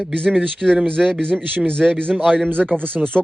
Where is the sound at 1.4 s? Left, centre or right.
Right.